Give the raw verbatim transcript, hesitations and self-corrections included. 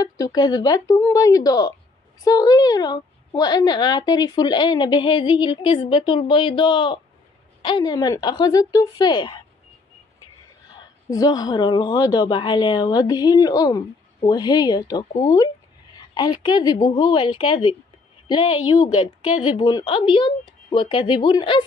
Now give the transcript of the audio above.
كذبة بيضاء صغيرة، وأنا أعترف الآن بهذه الكذبة البيضاء، أنا من أخذ التفاح. ظهر الغضب على وجه الأم وهي تقول: الكذب هو الكذب، لا يوجد كذب أبيض وكذب أسود.